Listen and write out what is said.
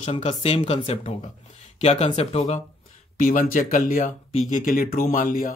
का same concept होगा। क्या कंसेप्ट होगा? P1 check कर लिया, PK के लिए ट्रू मान लिया।